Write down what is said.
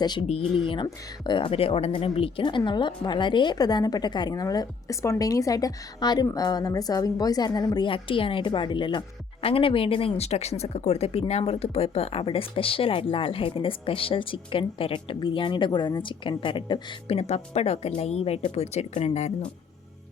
Deal ചെയ്യണം, അവരെ ഉടൻ തന്നെ വിളിക്കണം എന്നുള്ള വളരെ പ്രധാനപ്പെട്ട കാര്യങ്ങൾ. നമ്മൾ സ്പോണ്ടേനിയസ് ആയിട്ട് ആരും നമ്മുടെ സെർവിങ് ബോയ്സ് ആയിരുന്നാലും റിയാക്ട് ചെയ്യാനായിട്ട് പാടില്ലല്ലോ. അങ്ങനെ വേണ്ടുന്ന ഇൻസ്ട്രക്ഷൻസ് ഒക്കെ കൊടുത്ത് പിന്നാമ്പുറത്ത് പോയപ്പോൾ അവിടെ സ്പെഷ്യലായിട്ടുള്ള അൽഹയത്തിന്റെ സ്പെഷ്യൽ ചിക്കൻ പെരട്ട്, ബിരിയാണിയുടെ കൂടെ വരുന്ന ചിക്കൻ പെരട്ടും പിന്നെ പപ്പടമൊക്കെ ലൈവായിട്ട് പൊരിച്ചെടുക്കുന്നുണ്ടായിരുന്നു.